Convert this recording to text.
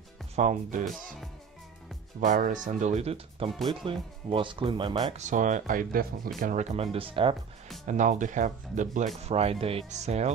Found this virus and deleted completely, was CleanMyMac, so I definitely can recommend this app. And now they have the Black Friday sale.